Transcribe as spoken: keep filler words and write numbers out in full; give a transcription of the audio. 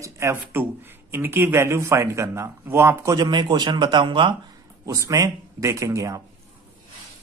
F two, इनकी value find करना। वो आपको जब मैं क्वेश्चन बताऊंगा उसमें देखेंगे आप।